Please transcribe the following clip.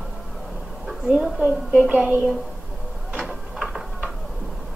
Does he look like a good guy to you?